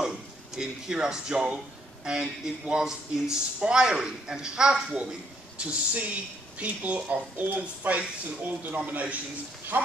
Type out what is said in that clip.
In Kiryas Joel, and it was inspiring and heartwarming to see people of all faiths and all denominations.